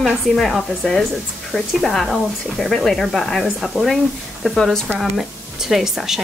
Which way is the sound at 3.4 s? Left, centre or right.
Centre.